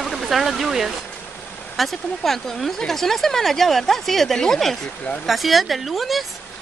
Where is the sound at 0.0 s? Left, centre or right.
Centre.